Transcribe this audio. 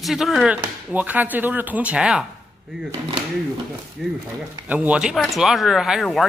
这都是我看这都是铜钱呀。也有铜钱，也有啥个？哎，我这边主要是还是玩。